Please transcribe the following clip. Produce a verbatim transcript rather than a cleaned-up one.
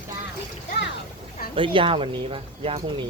เก้า เอ้ยย่าวันนี้ปะย่าพรุ่งนี้